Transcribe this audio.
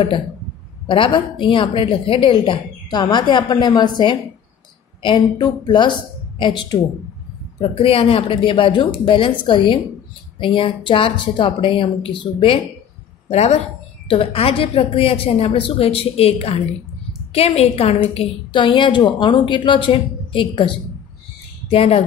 બરાબર? અહીંયા આપણે લખીએ ડેલ્ટા. તો આમાંથી આપણને મળશે N2 plus H2. પ્રક્રિયાને આપણે બે બાજુ બેલેન્સ કરીએ. અહીંયા ચાર છે તો આપણે અહીંયા મૂકીશું બે, બરાબર? તો હવે આ જે પ્રક્રિયા છે એને આપણે શું કહીએ છીએ? એક આણ્વિક. કેમ એક આણ્વિક? તો અહીંયા જુઓ, અણુ કેટલો છે? એક જ. ધ્યાન રાખજો.